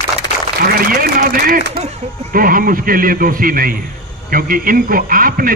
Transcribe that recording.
अगर ये न दें तो हम उसके लिए दोषी नहीं है, क्योंकि इनको आपने।